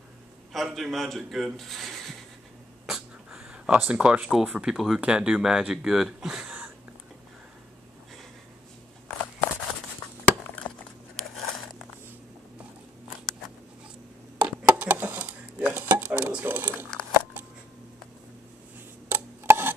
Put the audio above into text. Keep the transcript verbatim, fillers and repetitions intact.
How to do magic good. Austin Clark School for people who can't do magic good. Yeah, alright, let's call it that.